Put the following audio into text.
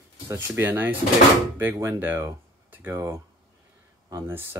So it should be a nice big, big window to go on this